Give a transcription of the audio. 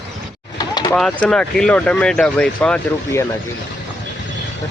5ના kilo ટમેટા ભાઈ, 5 રૂપિયાના કિલો.